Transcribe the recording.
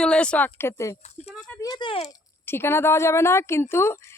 চলে এসো আখ খেতে। ঠিকানাটা দিয়ে দে। ঠিকানা দেওয়া যাবে না কিন্তু।